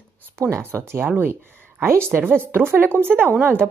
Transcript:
Spunea soția lui. Aici servesc trufele cum se dau în altă